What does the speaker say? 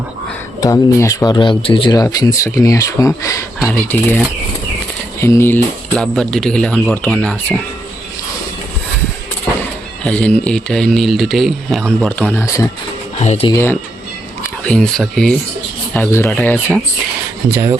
তো আমি নিয়ে আসবো আরও এক দুই জোড়া ফিন্স পাখি নিয়ে আসবো। আর এদিকে এই নীল লাভবার দুটো খেলে এখন বর্তমানে আছে। এই যে এইটাই নীল দুটোই এখন বর্তমানে আছে। আর এদিকে ফিন্স পাখি এক জোড়াটাই আছে। যাই হোক।